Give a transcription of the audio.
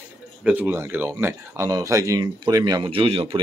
別なんやけどね、最近プレミアム、10時のプレ